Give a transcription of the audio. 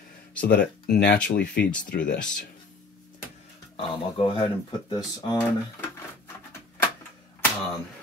so that it naturally feeds through this. I'll go ahead and put this on.